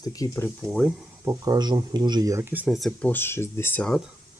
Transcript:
Такий припой покажу, дуже якісний. Це пост 60.